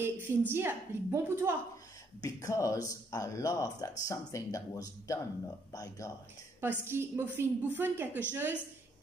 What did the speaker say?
E finn dir, li bon pou twa. Because I laughed at something that was done by God. Parski mo finn boufonn kelke soz.